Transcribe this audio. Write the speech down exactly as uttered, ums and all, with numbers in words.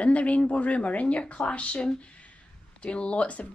In the rainbow room or in your classroom, doing lots of